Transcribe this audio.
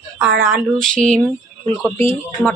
আর আলু, শিম, ফুলকপি।